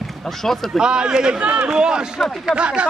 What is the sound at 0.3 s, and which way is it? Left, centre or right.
Speech, centre.